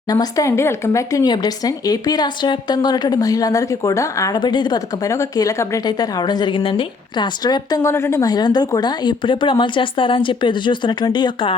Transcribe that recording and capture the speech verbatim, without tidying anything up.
నమస్తే అండి, welcome back to new updates nine. A P రాష్ట్ర వ్యాప్తంగా ఉన్నటువంటి మహిళలందరికీ కూడా ఆడబిడ్డ పథకం పైన ఒక కీలక అప్డేట్ అయితే రావడం జరిగిందండి. రాష్ట్ర వ్యాప్తంగా ఉన్నటువంటి మహిళలందరూ కూడా ఎప్పుడెప్పుడు అమలు చేస్తారా అని చెప్పి ఎదురు చూస్తున్నటువంటి ఈ యొక్క.